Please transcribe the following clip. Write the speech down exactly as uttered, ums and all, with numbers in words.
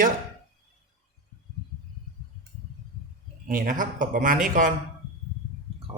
ยอะ นี่นะครับก็ประมาณนี้ก่อน